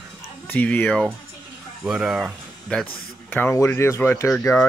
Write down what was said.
TVL. But that's kind of what it is right there, guys.